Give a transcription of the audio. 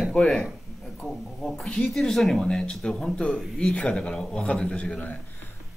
これね、こう聞いてる人にもね、ちょっと本当いい機会だから分かってほしいけどね。